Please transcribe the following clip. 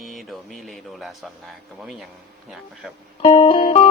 โดมีเรโดลาซอลลาก็บ่มีหยังยากนะครับโดเรมี